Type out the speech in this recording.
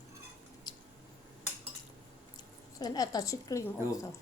Sen äta kyckling också.